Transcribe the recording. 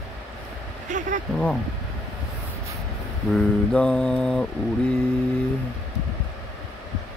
물다 우리.